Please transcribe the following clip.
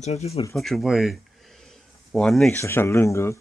Într-adevăr, face o baie, o anexă așa lângă.